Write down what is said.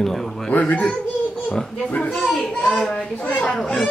Where we did? Huh? Dia pun dah taruh.